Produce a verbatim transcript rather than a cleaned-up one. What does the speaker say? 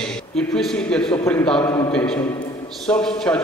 If you see the supporting documentation, service charge.